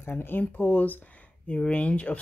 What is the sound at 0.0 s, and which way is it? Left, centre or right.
Speech, left.